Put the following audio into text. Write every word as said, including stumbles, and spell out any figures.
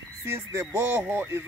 Since the borehole is